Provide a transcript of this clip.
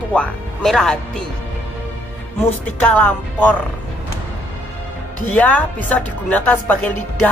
Tua, merah hati, Mustika Lampor. Dia bisa digunakan sebagai lidah.